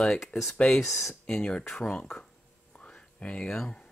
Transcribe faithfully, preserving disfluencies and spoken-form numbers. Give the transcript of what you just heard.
Like space in your trunk. There you go.